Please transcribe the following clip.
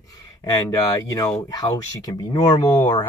And, you know, how she can be normal or